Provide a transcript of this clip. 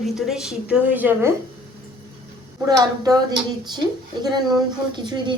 ভিতরেই সিদ্ধ হয়ে যাবে। পুরো আলুটাও দিয়ে দিচ্ছি। এখানে নুন ফুন কিছুই।